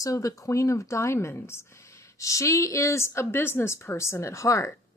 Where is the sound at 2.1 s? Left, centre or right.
Left.